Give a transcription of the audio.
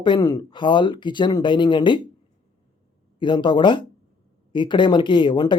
Open hall, kitchen, dining అండి. ఇదంతా కూడా ఇక్కడే మనకి వంట.